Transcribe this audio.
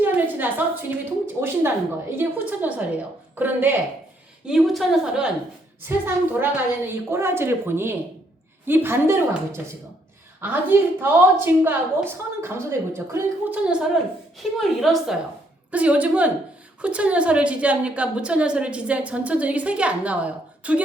년을 지나서 주님이 오신다는 거예요. 이게 후천년설이에요. 그런데 이 후천년설은 세상 돌아가는 이 꼬라지를 보니 이 반대로 가고 있죠, 지금. 악이 더 증가하고 선은 감소되고 있죠. 그러니까 후천년설은 힘을 잃었어요. 그래서 요즘은 후천년설을 지지합니까? 무천년설을 지지합니까? 전천년 이게 세 개 안 나와요. 두 개.